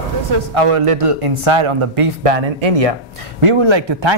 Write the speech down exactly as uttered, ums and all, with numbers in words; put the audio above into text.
This is our little insight on the beef ban in India. We would like to thank